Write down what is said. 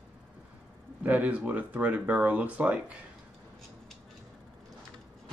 That is what a threaded barrel looks like.